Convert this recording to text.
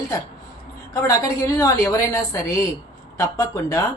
వెళ్తారు. కాబట్టి అక్కడికి వెళ్ళిన వాళ్ళు ఎవరైనా సరే తప్పకుండా.